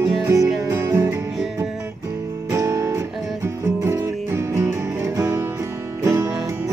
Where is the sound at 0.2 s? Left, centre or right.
Right.